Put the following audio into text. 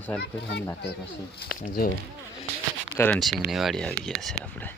ચાલુ કર્યું, હમણાં કર્યો છે. જો કરણસિંહની વાડી આવી ગયા છે આપણે.